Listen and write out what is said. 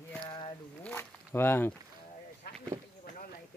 Đủ. Vâng.